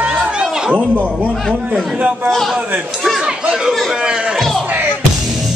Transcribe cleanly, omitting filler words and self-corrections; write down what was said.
One bar, one thing. 1, 2, 3, 4.